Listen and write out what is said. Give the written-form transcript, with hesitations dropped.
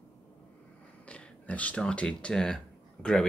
They've started growing.